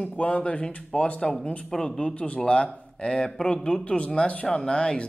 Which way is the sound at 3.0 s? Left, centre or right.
Left.